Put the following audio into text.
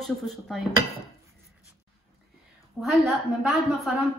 شوفوا شو طيب. وهلا من بعد ما فرمت.